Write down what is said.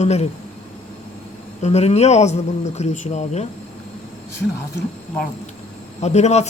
Ömer'in. Ömer'in niye ağzını burnunu kırıyorsun abi? Senin hatırın var. Ha benim hatırım.